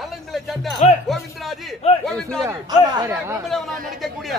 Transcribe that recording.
நல்ல சேர்ந்த கோவிந்தராஜ் கோவிந்தராஜ் பிரம்மதேவனா நடிக்கக்கூடிய.